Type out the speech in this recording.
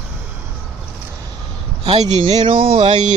Hay dinero, hay.